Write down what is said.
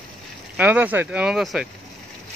Another side, another side.